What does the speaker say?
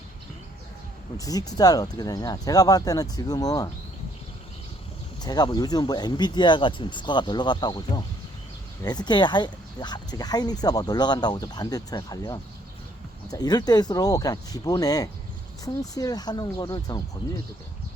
그럼 주식 투자를 어떻게 되냐? 제가 봤을 때는 지금은 제가 뭐 요즘 뭐 엔비디아가 지금 주가가 놀러갔다고 그죠? SK 하이닉스가 막 놀러간다고 그죠? 반도체 관련. 자, 이럴 때일수록 그냥 기본에 충실하는 거를 저는 권유해드려요.